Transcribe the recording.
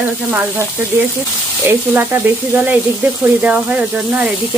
হচ্ছে মাছ ভাজতে দিয়েছি। এই চুলাটা বেশি জলে এদিক দিয়ে খড়ি দেওয়া হয় ওই জন্য, আর এদিকে।